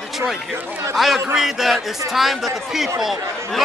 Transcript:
Detroit here. I agree that it's time that the people